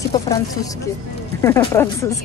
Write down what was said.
Типа французский. Французский.